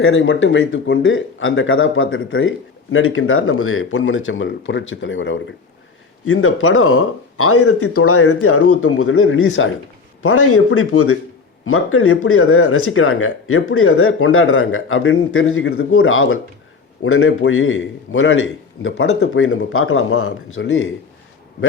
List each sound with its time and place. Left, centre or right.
0.0 s speech: left
6.2 s speech: left
10.2 s speech: left